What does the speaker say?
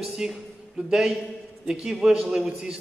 Всіх людей, які вижили у цій.